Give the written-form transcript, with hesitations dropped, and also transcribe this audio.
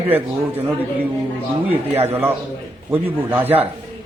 အတွက်ကိုကျွန်တော်ဒီဗလီကိုလူဦးရေ100ကျော်လောက်ဝတ်ပြုဖို့လာကြတယ်။